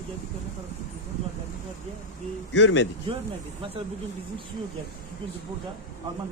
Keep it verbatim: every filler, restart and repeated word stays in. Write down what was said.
Geldik de mesela sıkıntımız var, derdimiz var diye bir Görmedik. Görmedik. Mesela bugün bizim C E O geldi. İki gündür burada. Alman.